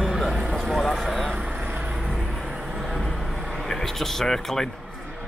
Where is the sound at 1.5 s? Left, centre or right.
Right.